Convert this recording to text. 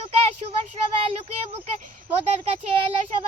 সুবাস রবে লুকিয়ে বুকে, মোদের কাছে এলো সবাই।